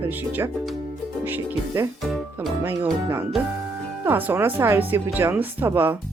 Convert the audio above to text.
Karışacak. Bu şekilde tamamen yoğurtlandı. Daha sonra servis yapacağınız tabağa.